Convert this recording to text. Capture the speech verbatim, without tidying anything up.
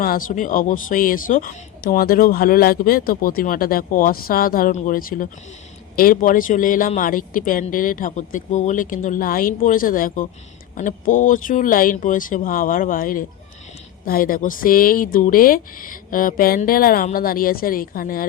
আসুনি অবশ্যই এসো, তোমাদেরও ভালো লাগবে। তো প্রতিমাটা দেখো অসাধারণ করেছিল। এরপরে চলে এলাম আরেকটি প্যান্ডেলে ঠাকুর দেখবো বলে, কিন্তু লাইন পড়েছে দেখো, মানে প্রচুর লাইন পড়েছে ভাবার বাইরে। তাই দেখো সেই দূরে প্যান্ডেল আর আমরা দাঁড়িয়ে আছি আর এখানে। আর।